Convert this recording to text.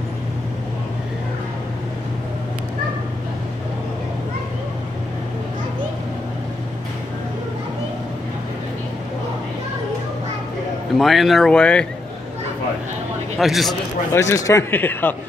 Am I in their way? I was just trying to.